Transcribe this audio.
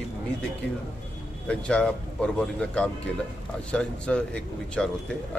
मी देखील त्यांच्या बरोबरीनं काम केलं, अशांचं एक विचार होते.